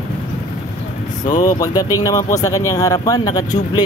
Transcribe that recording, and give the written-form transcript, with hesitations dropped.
So pagdating naman po sa kanyang harapan, naka-tubeless.